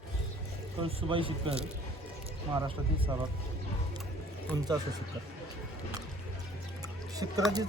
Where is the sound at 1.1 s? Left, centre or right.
Centre.